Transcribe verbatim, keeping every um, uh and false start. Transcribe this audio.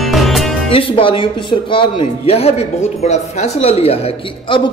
इस बार यूपी सरकार ने यह भी बहुत बड़ा फैसला लिया है कि अब।